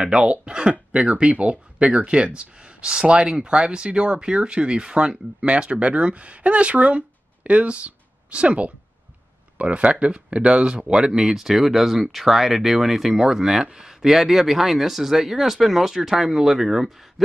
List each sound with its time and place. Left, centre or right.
0.0 s speech: centre